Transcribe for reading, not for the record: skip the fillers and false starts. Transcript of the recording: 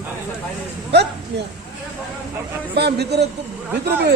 ভিতরে ভিতরে।